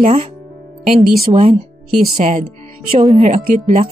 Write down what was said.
And this one, he said, showing her a cute black.